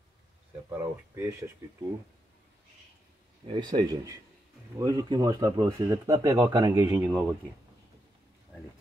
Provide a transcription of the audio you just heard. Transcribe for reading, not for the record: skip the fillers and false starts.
Separar os peixes, as pitu. É isso aí, gente. Hoje eu quis mostrar pra vocês aqui, para pegar o caranguejinho de novo aqui. Ali.